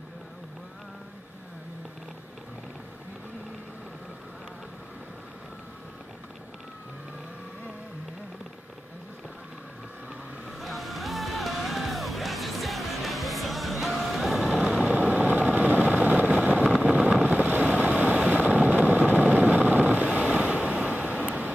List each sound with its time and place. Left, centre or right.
10.6 s music: centre
14.6 s vehicle: centre
16.6 s vehicle: centre
17.3 s vehicle: right